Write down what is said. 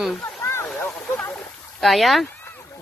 Kaya?